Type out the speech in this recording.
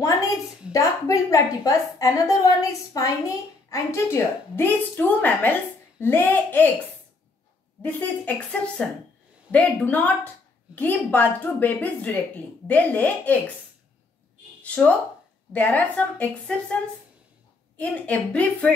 One is duck-billed platypus, another one is spiny anteater. These two mammals lay eggs. This is exception. They do not give birth to babies directly. They lay eggs. So there are some exceptions in every field.